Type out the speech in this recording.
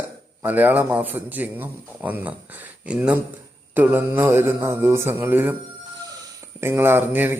മലയാള മാസം ചിങ്ങം 1. ഇന്നും തുടർന്ന് വരുന്ന ദിവസങ്ങളിലും നിങ്ങൾ അറിഞ്ഞിരിക്കും.